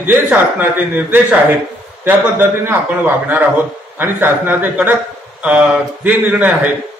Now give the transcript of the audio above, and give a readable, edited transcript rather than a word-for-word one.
जे शासनाचे निर्देश आहेत त्या पद्धतीने आपण वागणार आहोत आणि शासनाचे कडक जे निर्णय आहेत.